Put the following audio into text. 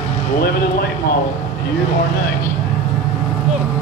Limited late model, you are next.